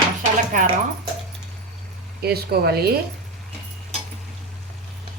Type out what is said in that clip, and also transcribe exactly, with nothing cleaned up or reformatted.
మసాలా కారం వేసుకోవాలి.